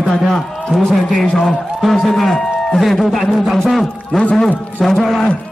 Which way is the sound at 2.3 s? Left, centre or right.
Centre.